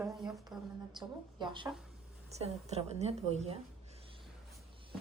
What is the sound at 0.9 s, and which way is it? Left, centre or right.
A woman's voice, centre.